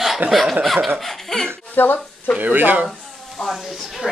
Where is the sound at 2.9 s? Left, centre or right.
Centre.